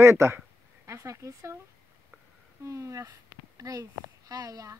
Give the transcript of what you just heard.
Essa aqui são umas 3 reais.